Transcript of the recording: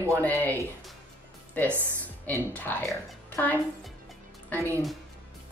1A this entire time. I mean,